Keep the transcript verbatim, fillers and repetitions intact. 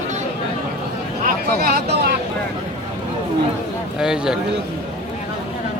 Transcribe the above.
এই যে।